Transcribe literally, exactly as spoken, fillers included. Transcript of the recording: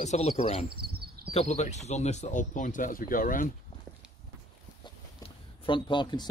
Let's have a look around. A couple of extras on this that I'll point out as we go around. Front parking